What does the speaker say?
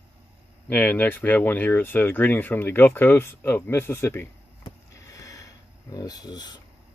And next we have one here. It says, "Greetings from the Gulf Coast of Mississippi." This is